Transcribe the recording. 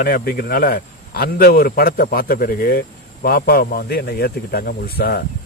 அப்படிங்கிறதுனால அந்த ஒரு படத்தை பார்த்த பிறகு பாப்பா அம்மா வந்து என்னை ஏத்துக்கிட்டாங்க முழுசா.